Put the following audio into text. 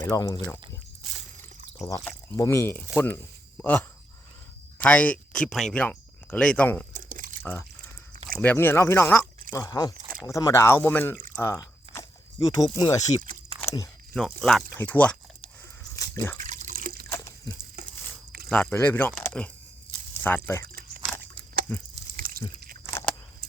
ลองมึงพี่น้อง เพราะว่าบ่มีคน ถ่ายคลิปให้พี่น้องก็เลยต้อง แบบนี้เนาะพี่น้องเนาะเอาของธรรมดาบ่แม่นYouTube มืออาชีพนี่เนาะลาดให้ทั่ว เนี่ย ลาดไปเลยพี่น้องนี่ สาดไป